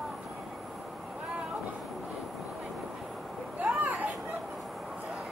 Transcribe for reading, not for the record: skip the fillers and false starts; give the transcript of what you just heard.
Wow. My God.